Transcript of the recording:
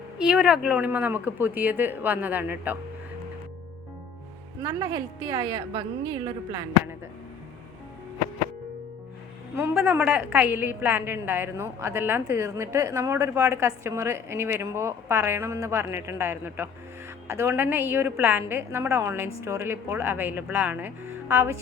ഈ ഒരു അഗ്ലോണിമ നമുക്ക് പുതിയത് വന്നതാണ് കേട്ടോ. നല്ല ഹെൽത്തിയായ ഭംഗിയുള്ളൊരു പ്ലാന്റാണിത്. മുമ്പ് നമ്മുടെ കയ്യിൽ ഈ പ്ലാന്റ് ഉണ്ടായിരുന്നു. അതെല്ലാം തീർന്നിട്ട് നമ്മളോട് ഒരുപാട് കസ്റ്റമർ ഇനി വരുമ്പോൾ പറയണമെന്ന് പറഞ്ഞിട്ടുണ്ടായിരുന്നു കേട്ടോ. അതുകൊണ്ട് തന്നെ ഈ ഒരു പ്ലാന്റ് നമ്മുടെ ഓൺലൈൻ സ്റ്റോറിൽ ഇപ്പോൾ അവൈലബിൾ ആണ്.